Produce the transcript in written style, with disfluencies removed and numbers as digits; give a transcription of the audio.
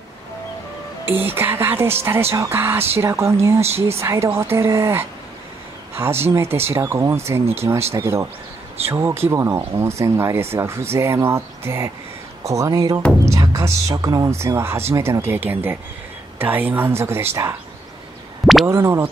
いかがでしたでしょうか、白子ニューシーサイドホテル。初めて白子温泉に来ましたけど、小規模の温泉街ですが風情もあって、黄金色茶褐色の温泉は初めての経験で大満足でした。夜の露